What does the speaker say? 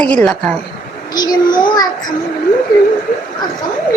গিল্লা খায়। গিলমু আর খামু, গিলমু, গিলমু, আর খামু।